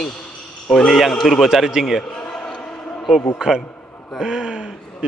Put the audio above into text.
Oh, ini yang turbo charging ya? Oh, bukan. Bukan.